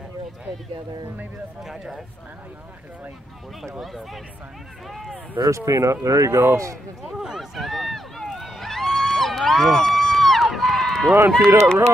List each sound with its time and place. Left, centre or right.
1.6 s speech: centre
3.8 s speech: centre
5.7 s speech: right
7.0 s speech: centre
7.5 s run: centre
8.3 s a sound: centre
10.6 s run: centre
11.3 s speech: right